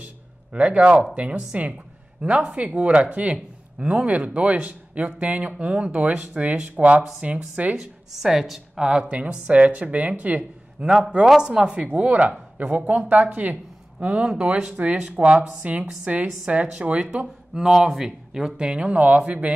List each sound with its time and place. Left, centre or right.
0.0 s a sound: right
1.1 s a woman's voice: right
5.9 s a woman's voice: right
8.2 s a woman's voice: centre; by 10.4 s right
10.8 s a woman's voice: centre; by 13.6 s right
13.9 s a woman's voice: centre
17.2 s speech: centre